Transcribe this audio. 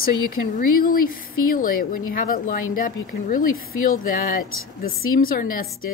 So you can really feel it when you have it lined up. You can really feel that the seams are nested.